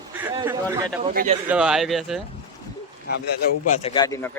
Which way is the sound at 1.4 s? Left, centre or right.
Centre.